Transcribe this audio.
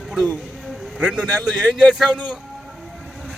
ఇప్పుడు 2 నెలలు ఏం చేసావు నువ్వు?